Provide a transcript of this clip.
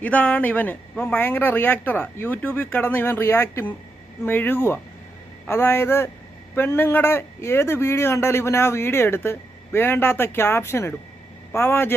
ഇതാണ് ഇവന്. ഇവൻ ഭയങ്കര റിയാക്ടറാണ്. യൂട്യൂബിൽ കിടന്ന് ഇവൻ റിയാക്ട് മെഴുകുക. അതായത് പെണ്ണുങ്ങളുടെ ഏത് വീഡിയോ കണ്ടാലും ഇവൻ ആ വീഡിയോ എടുത്ത് വേണ്ടാത്ത ക്യാപ്ഷൻ ഇടും. പാവാ.